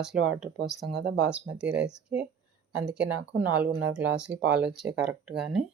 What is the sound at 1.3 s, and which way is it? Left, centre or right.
Speech, centre.